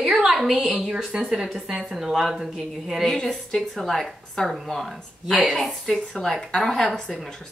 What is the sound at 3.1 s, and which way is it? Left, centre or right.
A woman's voice, centre.